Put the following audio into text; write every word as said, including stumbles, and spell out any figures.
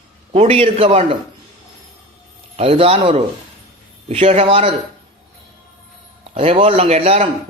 கூடியிருக்க வேண்டும். அதுதான் ஒரு விசேஷமானது. அதேபோல் நாங்கள் எல்லாரும்.